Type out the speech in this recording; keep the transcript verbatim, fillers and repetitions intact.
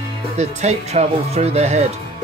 The tape travels through the head.